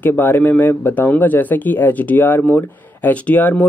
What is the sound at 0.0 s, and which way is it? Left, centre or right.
Speech, left.